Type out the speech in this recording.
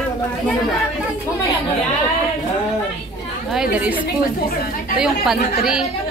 Ay, there is food. Ito yung pantry.